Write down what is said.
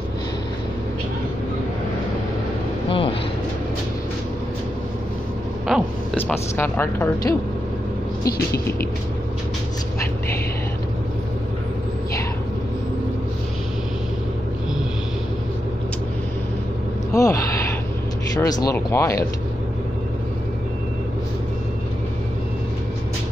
Oh. Oh, this bus has got an art card too. Splendid. Yeah. Oh, sure is a little quiet.